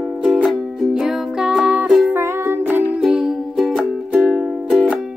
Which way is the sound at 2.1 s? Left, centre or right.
Right.